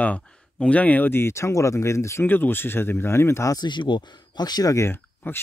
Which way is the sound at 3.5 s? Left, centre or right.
Left.